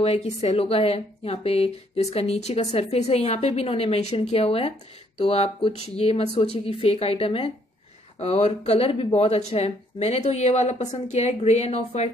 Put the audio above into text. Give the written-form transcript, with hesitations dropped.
हुआ है कि सेलो का है। यहाँ पे जो इसका नीचे का सरफेस है यहाँ पे भी इन्होंने मेंशन किया हुआ है, तो आप कुछ ये मत सोचिए कि फेक आइटम है। और कलर भी बहुत अच्छा है। मैंने तो ये वाला पसंद किया है, grey and off white.